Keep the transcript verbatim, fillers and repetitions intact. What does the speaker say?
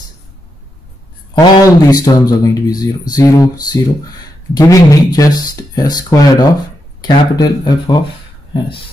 All these terms are going to be zero, zero, zero, giving me just a square of capital F of S.